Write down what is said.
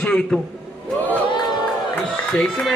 Jeito. Ixi, é isso mesmo.